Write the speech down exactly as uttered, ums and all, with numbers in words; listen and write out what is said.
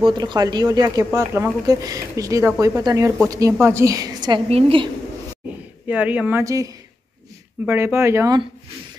बोतल खाली, ओह् लिया के भर लवां, क्योंकि बिजली दा कोई पता नहीं। और पुछदी आं भाजी चाय पीनगे। प्यारी अम्मा जी, बड़े भाईजान।